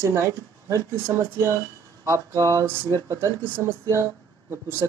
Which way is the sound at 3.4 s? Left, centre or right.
Right.